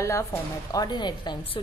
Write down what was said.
Format, ordinary time. So